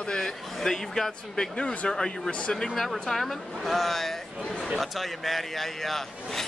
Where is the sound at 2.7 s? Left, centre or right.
Centre.